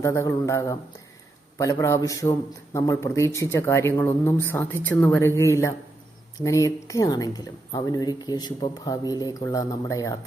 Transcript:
ഉണ്ടാകാം. പല പ്രാവശ്യവും നമ്മൾ പ്രതീക്ഷിച്ച കാര്യങ്ങളൊന്നും സാധിച്ചെന്ന് വരികയില്ല. അങ്ങനെയൊക്കെയാണെങ്കിലും അവനൊരുക്കിയ ശുഭഭാവിയിലേക്കുള്ള നമ്മുടെ യാത്ര.